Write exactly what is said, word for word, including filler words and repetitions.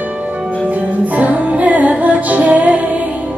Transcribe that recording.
Because I'll never change.